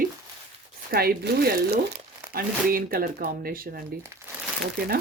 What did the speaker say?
Sky blue, yellow and green colour combination అండి. ఓకేనా?